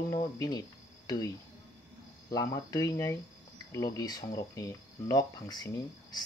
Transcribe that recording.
No bini twi lama twinai logisongrokni nokphang simi.